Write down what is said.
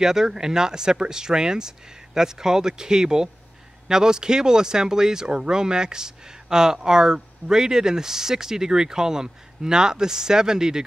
Together and not separate strands. That's called a cable. Now those cable assemblies, or Romex, are rated in the 60-degree column, not the 70-degree.